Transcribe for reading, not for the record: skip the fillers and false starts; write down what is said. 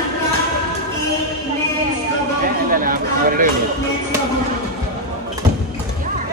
അല്ല, അവരുടെ കളിയാണ്.